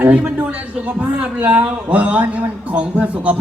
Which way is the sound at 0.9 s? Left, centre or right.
Right.